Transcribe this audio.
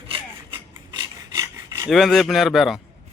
ఇవెంత చెప్పినారు బేరం?